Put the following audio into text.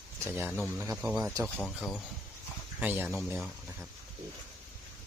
จะหย่านมนะครับ เพราะว่าเจ้าของเขา ให้หย่านมแล้วนะครับ